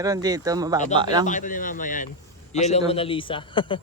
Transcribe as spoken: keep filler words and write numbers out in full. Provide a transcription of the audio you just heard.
Meron dito, mababa lang. Ito ang pinapakita ni Mama yan. Yellow Kasi doon. Mona Lisa.